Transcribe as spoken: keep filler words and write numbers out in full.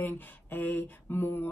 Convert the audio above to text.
A more